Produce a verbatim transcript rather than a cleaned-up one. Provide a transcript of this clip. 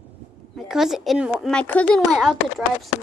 My cousin, my cousin went out to drive some.